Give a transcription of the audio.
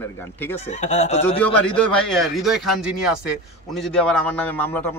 গান, ঠিক আছে? তো যদিও বা হৃদয় ভাই, হৃদয় খান যিনি আছে, উনি যদি আবার আমার নামে মামলা টামলা।